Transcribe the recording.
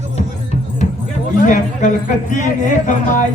या कलकत्ती ने कमाई।